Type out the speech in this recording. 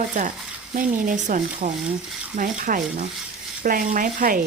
จะไม่มีในส่วนของไม้ไผ่เนาะแปลงไม้ไผ่